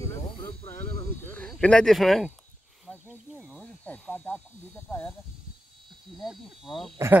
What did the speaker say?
Filé de frango. Mas vem de longe, velho, pra dar comida pra ela. Filé de frango.